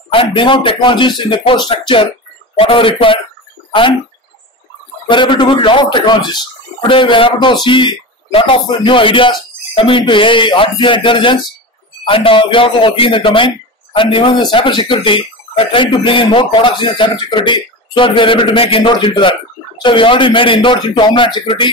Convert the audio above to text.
And bring out technologies in the core structure, whatever required, and we are able to build a lot of technologies. Today we are able to see a lot of new ideas coming into AI, artificial intelligence, and we are also working in the domain, and even the cyber security, we are trying to bring in more products in cyber security so that we are able to make inroads into that. So we already made inroads into homeland security.